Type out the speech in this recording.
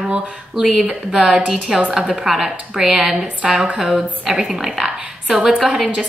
Will leave the details of the product, brand, style codes, everything like that. So let's go ahead and just